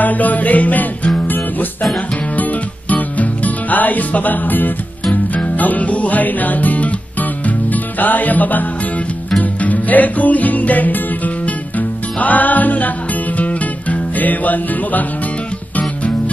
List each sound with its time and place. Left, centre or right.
0.0 s music: left